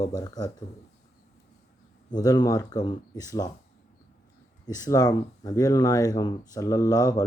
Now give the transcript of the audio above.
வபரகாத்துஹு. முதல் மார்க்கம் இஸ்லாம். இஸ்லாம் நபிகள் நாயகம் ஸல்லல்லாஹு.